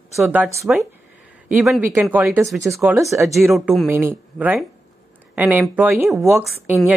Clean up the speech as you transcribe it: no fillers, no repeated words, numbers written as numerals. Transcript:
So that's why even we can call it as, which is called as a zero to many, right? An employee works in a